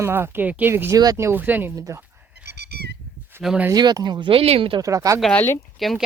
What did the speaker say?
કે કેવી જીવાત ને એવું છે ને મિત્રો. એટલે હમણાં જીવાત ને એવું જોઈ લઈએ મિત્રો, થોડાક આગળ હાલીને, કેમ કે.